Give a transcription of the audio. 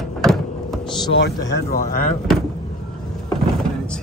Slide the headlight out, and it's